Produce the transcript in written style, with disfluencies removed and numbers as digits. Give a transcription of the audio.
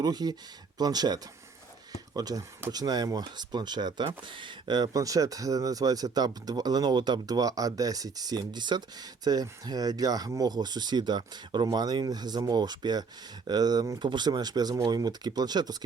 Другий планшет. Отже, починаємо з планшета. Планшет називається Tab 2, Lenovo Tab 2 A1070. Це для мого сусіда Романа. Він замовив, щоб я попросив мене, щоб я замовив йому такий планшет, оскільки